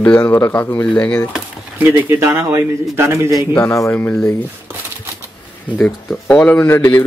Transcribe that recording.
Design वगैरह काफ़ी मिल जाएंगे। ये देखिए दाना हवाई दाना मिल जाएगी, दाना हवाई मिल जाएगी। देखते हो all over India delivery.